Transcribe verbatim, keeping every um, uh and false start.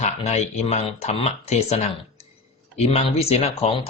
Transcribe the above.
ในอิมังธรรมเทศนัง อิมังวิเศษณะของ